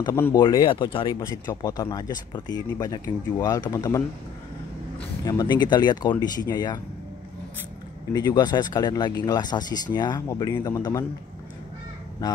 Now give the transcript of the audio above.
Teman-teman boleh atau cari mesin copotan aja seperti ini, banyak yang jual teman-teman. Yang penting kita lihat kondisinya ya. Ini juga saya sekalian lagi ngelas sasisnya mobil ini teman-teman. Nah,